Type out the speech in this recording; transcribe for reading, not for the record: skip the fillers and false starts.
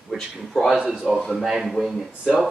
Which comprises of the main wing itself.